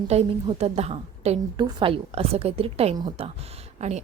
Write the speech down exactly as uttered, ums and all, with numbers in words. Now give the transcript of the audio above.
Timing होता दहा, ten to five असं काहीतरी टाईम होता आणि.